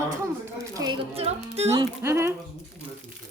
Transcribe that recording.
처음부터. 오케이, 이거 뜯어? 뜯어? 응.